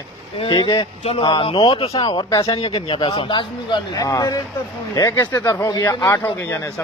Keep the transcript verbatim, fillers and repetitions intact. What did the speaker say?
ठीक है। हाँ, नौ तुसा और पैसे नहीं किन्नियां पैसा। लाजमी गल है। हाँ, एक इसके तरफ हो गया, आठ हो गई ने।